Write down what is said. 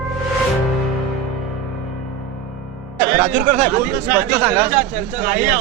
राजूरकर साहेब, स्पष्ट सांगा.